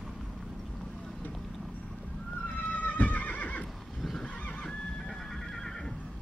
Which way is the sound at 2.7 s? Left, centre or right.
Left.